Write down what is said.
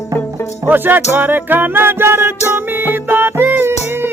ও সে ঘরে খানা যার জমিদারি।